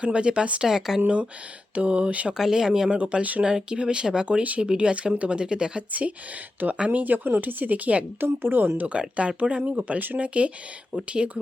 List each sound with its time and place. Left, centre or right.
0.0 s speech: centre
0.7 s speech: centre
1.0 s speech: right
2.3 s speech: centre
3.0 s speech: right
3.4 s speech: centre
4.3 s speech: right
5.9 s speech: right
7.0 s speech: right
8.2 s speech: right
8.9 s speech: right